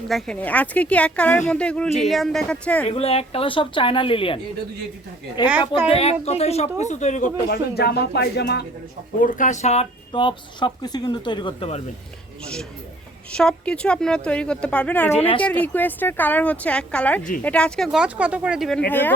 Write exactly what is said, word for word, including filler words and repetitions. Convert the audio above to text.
দেখেন, আজকে কি এক কালারের মধ্যে এগুলো লিলিয়ান দেখাচ্ছেন? এগুলো এক কালার, সব চায়না লিলিয়ান। এই কাপড় দিয়ে এক কালারের মধ্যে এক কথায় কিন্তু সবকিছু তৈরি করতে পারবেন, খুবই সুন্দর। জামা, পায়জামা, বোরখা, শার্ট, টপস সবকিছু কিন্তু তৈরি করতে পারবেন। সব কিছু আপনারা তৈরি করতে পারবেন। আর এই যে অনেকের অ্যাশটা- রিকোয়েস্টের কালার হচ্ছে এক কালার। জি। এটা আজকে গজ কত করে দিবেন এটার ভাইয়া?